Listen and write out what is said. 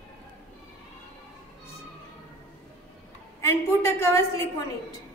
And put a cover slip on it.